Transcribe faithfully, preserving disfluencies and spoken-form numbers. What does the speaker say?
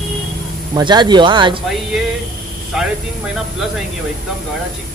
मचा दियो हाँ आज। भाई ये साढ़े तीन महीना प्लस आएंगे भाई, एकदम गाड़ा।